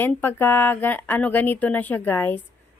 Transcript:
And pagka ano ganito na siya guys,